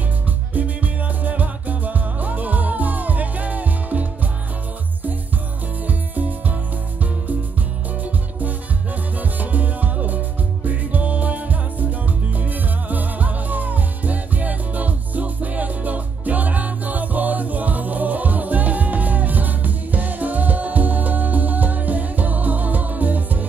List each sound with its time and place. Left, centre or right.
0.6 s music: right
5.9 s music: right
8.0 s music: right